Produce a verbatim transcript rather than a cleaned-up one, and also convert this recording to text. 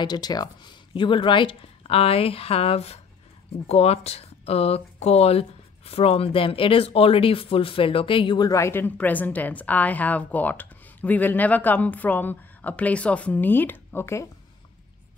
It here. You will write, I have got a call from them. It is already fulfilled. Okay, you will write in present tense, I have got. We will never come from a place of need. Okay.